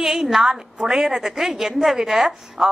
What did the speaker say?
நான் புனையறதுக்கு எந்தவித